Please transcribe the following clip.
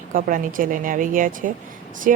કપડાં નીચે લઈને આવી ગયા છે.